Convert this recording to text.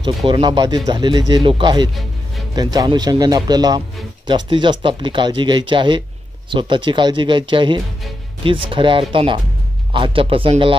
जो कोरोनाबाधित झालेले जे लोक आहेत त्यांच्या अनुषंगाने आपल्याला जास्तीत जास्त आपली काळजी घ्यायची आहे, स्वतःची काळजी घ्यायची आहे. तीच खऱ्या अर्थानं आजच्या प्रसंगाला.